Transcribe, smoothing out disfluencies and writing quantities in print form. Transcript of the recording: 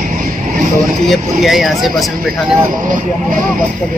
तो उनकी ये पुलिया है, यहाँ से बस में बैठाने वाला हूँ। अभी हम यहाँ से बस का।